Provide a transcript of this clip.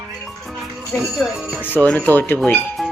സോനു തോറ്റുപോയി.